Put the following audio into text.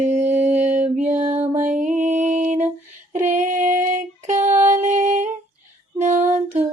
దివ్యమైన రెక్కలే నా.